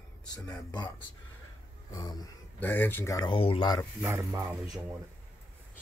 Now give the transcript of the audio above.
It's in that box. That engine got a whole lot of mileage on it.